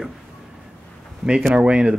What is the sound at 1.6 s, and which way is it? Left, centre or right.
Speech, right.